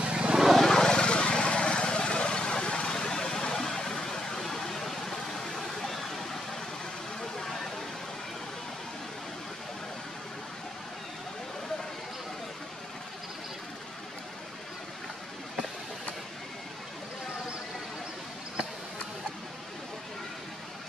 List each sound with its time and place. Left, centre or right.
0.0 s vehicle: right
0.6 s vehicle: centre
7.2 s music: centre